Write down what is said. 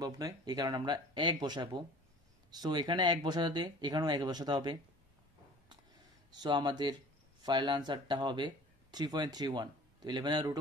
নয়, এই কারণে আমরা 1 বসাবো। সো এখানে 1 বসাতে, এখানেও 1 বসাতে হবে। সো আমাদের ফাইনাল আনসারটা হবে 3.31। তো 11-এর রুট।